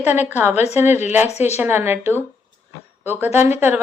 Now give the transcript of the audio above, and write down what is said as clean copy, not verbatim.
తనకు కావలసిన రిలాక్సేషన్ అన్నట్టు ఒకదాని తర్వాత.